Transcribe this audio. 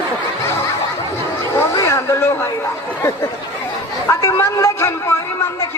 वो भी आंधलो भाई। अति मन देखेन, पोयरी मन देखी।